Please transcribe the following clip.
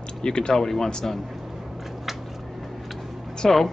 You can tell what he wants done. So,